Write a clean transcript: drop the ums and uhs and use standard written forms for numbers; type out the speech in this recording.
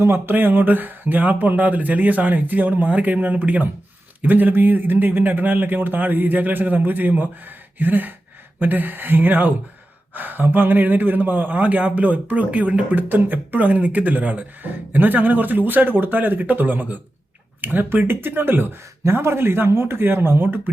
അത്രയും അങ്ങോട്ട് ഗ്യാപ്പ് ഉണ്ടാകത്തില്ല. ചെറിയ സാധനം ഇച്ചിരി അങ്ങോട്ട് മാറി കഴിയുമ്പോഴാണ് പിടിക്കണം. ഇവൻ ചിലപ്പോൾ ഈ ഇവൻ്റെ അഡ്രിനാലിനൊക്കെ അങ്ങോട്ട് താഴെ ഈ ഇജാക്കുലേഷൻ ഒക്കെ സംഭവിച്ച് കഴിയുമ്പോൾ ഇവനെ മറ്റേ ഇങ്ങനെ ആവും. അപ്പോൾ അങ്ങനെ എഴുന്നേറ്റ് വരുന്ന ആ ഗ്യാപ്പിലോ എപ്പോഴൊക്കെ ഇവൻ്റെ പിടുത്തം എപ്പോഴും അങ്ങനെ നിൽക്കത്തില്ല ഒരാൾ. എന്ന് വെച്ചാൽ അങ്ങനെ കുറച്ച് ലൂസായിട്ട് കൊടുത്താലേ അത് കിട്ടത്തുള്ളൂ നമുക്ക്. അങ്ങനെ പിടിച്ചിട്ടുണ്ടല്ലോ, ഞാൻ പറഞ്ഞില്ലേ ഇത് അങ്ങോട്ട് കയറണം, അങ്ങോട്ട്.